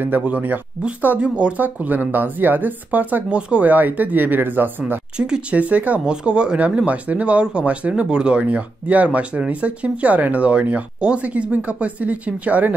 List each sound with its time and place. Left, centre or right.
0.2 s speech: right
1.6 s speech: right
3.3 s speech: right
3.6 s speech: right
5.1 s speech: centre
5.5 s speech: right
5.9 s speech: centre